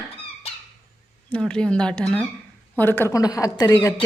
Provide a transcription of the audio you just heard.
ನೋಡ್ರಿ, ಒಂದು ಆಟನ ಹೊರಗೆ ಕರ್ಕೊಂಡು ಹಾಕ್ತಾರೆ ಈಗ.